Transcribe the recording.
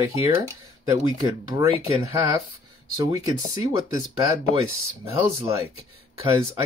Here that we could break in half so we could see what this bad boy smells like, because I